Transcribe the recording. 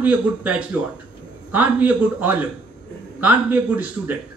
Be a good patriot, can't be a good alim, can't be a good student.